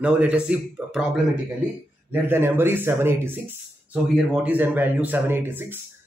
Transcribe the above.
Now let us see problematically. Let the number is 786. So here what is n value? 786.